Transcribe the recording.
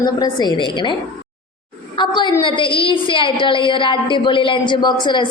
ഒന്ന് പ്രസ് ചെയ്തേക്കണേ. അപ്പോൾ ഇന്നത്തെ ഈസി ആയിട്ടുള്ള ഈ ഒരു അടിപൊളി ലഞ്ച് ബോക്സ്.